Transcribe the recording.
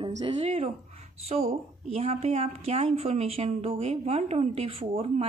Is 0. So यहाँ पे आप क्या इंफॉर्मेशन दोगे? 124।